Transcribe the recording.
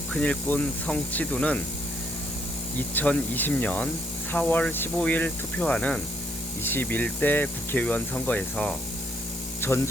큰일꾼 성치두는 2020년 4월 15일 투표하는 21대 국회의원 선거에서.